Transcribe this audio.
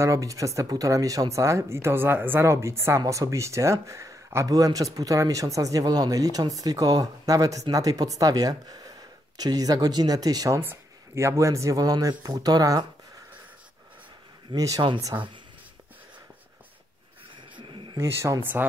Zarobić przez te półtora miesiąca i to zarobić sam osobiście, a byłem przez półtora miesiąca zniewolony, licząc tylko nawet na tej podstawie, czyli za godzinę 1000, ja byłem zniewolony półtora miesiąca.